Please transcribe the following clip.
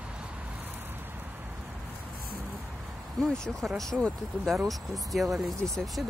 Ну, еще хорошо вот эту дорожку сделали. Здесь вообще